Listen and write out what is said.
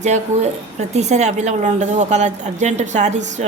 వైజాగ్ ప్రతిసారి అవైలబుల్ ఉండదు. ఒకవేళ అర్జెంట్ శారీస్.